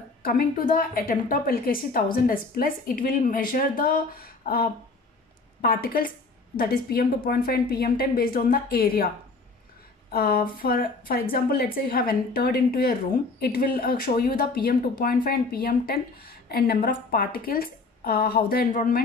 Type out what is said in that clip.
Coming to the Atemtop LKC 1000S Plus, it will measure the particles, that is PM 2.5 and PM10 based on the area. For example, let's say you have entered into a room, it will show you the PM 2.5 and PM10 and number of particles, how the environment.